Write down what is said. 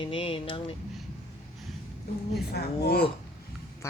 นี่น้องนี่ อุ้ย ฝา โอ้